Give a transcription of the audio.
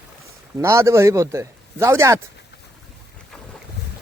नाद भरीप होतोय. जाऊ द्या आत.